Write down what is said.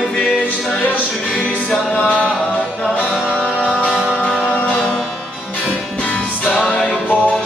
Вечная жизнь, она одна. Знаю, Боже.